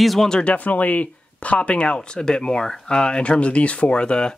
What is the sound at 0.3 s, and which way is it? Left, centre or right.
Speech, left.